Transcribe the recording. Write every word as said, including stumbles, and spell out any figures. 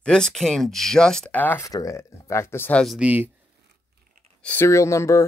This came just after it. In fact, this has the serial number.